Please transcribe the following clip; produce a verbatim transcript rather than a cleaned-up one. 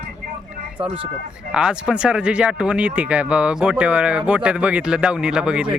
चालू शकत नाही. आज पण सर्जेची आठवण येते काय बाबा, गोट्यावर गोट्यात बघितलं, दावणीला बघितलं?